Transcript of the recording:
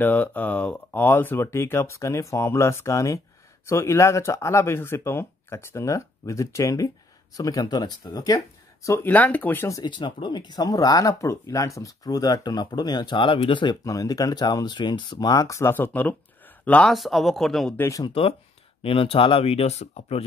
all silver tea cups కానీ, formulas కానీ, so ఇలాగ చాలా బేసిక్స్ చెప్పాము. ఖచ్చితంగా విజిట్ చేయండి. సో మీకు ఎంతో నచ్చుతుంది. ఓకే, సో ఇలాంటి క్వశ్చన్స్ ఇచ్చినప్పుడు, మీకు సమ్ రానప్పుడు, ఇలాంటి sums prove that ఉన్నప్పుడు నేను చాలా వీడియోస్లో చెప్తున్నాను. ఎందుకంటే చాలామంది students marks loss అవుతున్నారు. లాస్ అవ్వకూడదనే ఉద్దేశంతో నేను చాలా వీడియోస్ అప్లోడ్.